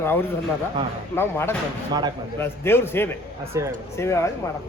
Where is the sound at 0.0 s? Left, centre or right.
Centre.